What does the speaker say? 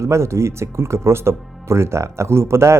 Предмету, то ця кулька просто пролітає. А коли попадає,